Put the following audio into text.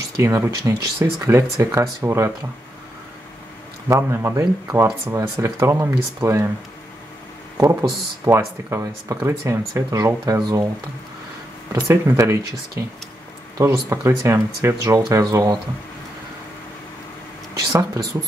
Мужские наручные часы из коллекции Casio Retro. Данная модель кварцевая с электронным дисплеем. Корпус пластиковый с покрытием цвета желтое золото. Браслет металлический, тоже с покрытием цвета желтое золото. В часах присутствует.